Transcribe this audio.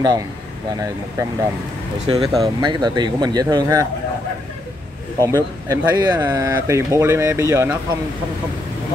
Đồng và này 100 đồng. Hồi xưa cái tờ, mấy cái tờ tiền của mình dễ thương ha. Còn em thấy tiền polymer bây giờ nó không.